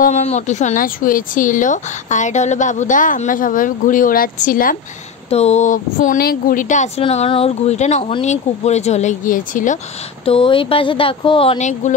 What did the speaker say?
আমার মোটু সোনা শুয়েছিল, আর এটা হলো বাবুদা। আমরা সবাই ঘুড়ি ওড়াচ্ছিলাম। তো ফোনে ঘুড়িটা আসলো না, কারণ ওর ঘুড়িটা না অনেক উপরে চলে গিয়েছিল। তো এই পাশে দেখো অনেকগুলো।